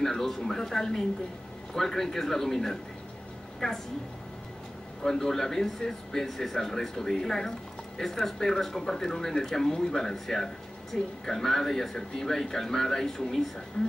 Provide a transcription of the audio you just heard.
A los humanos. Totalmente. ¿Cuál creen que es la dominante? Casi. Cuando la vences, vences al resto de ellas. Claro. Estas perras comparten una energía muy balanceada. Sí. Calmada y asertiva y calmada y sumisa.